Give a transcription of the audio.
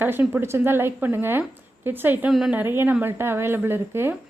Collection பிடிச்சிருந்தா like பண்ணுங்கள். Kids item இன்னும் நிறைய நம்மள்ட்ட அவைலபிள் இருக்குது.